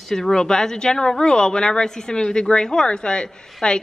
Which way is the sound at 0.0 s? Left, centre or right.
Centre.